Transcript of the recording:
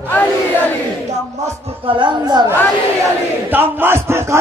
Ali Ali. दम मस्त कलंदर अली अली। दम मस्त।